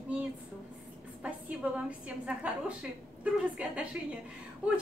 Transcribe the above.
Спасибо вам всем за хорошие дружеские отношения. Очень.